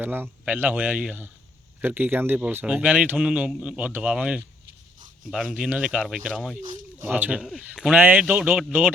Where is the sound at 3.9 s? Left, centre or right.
Right.